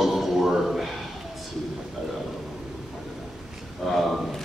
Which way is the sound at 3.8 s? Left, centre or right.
Centre.